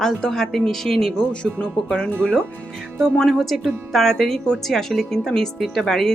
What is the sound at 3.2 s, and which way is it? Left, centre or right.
A woman's voice, centre.